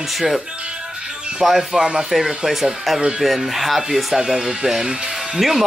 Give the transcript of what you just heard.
Trip. By far my favorite place I've ever been, happiest I've ever been. New.